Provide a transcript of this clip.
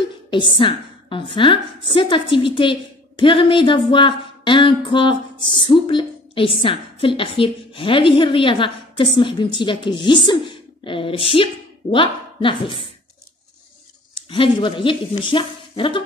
Et sain. Enfin, cette activité permet d'avoir un corps souple et sain. في الأخير هذه الرياضة تسمح بامتلاك جسم رشيق ونظيف. هذه الوضعية الإدماجية رقم.